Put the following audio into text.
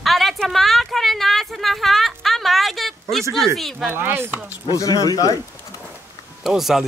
Arete Caranaça, amarga, explosiva. É isso. Explosiva ainda. Tá usado.